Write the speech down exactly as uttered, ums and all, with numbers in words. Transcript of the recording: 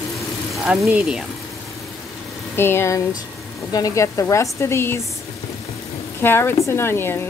A medium. And we're gonna get the rest of these carrots and onions.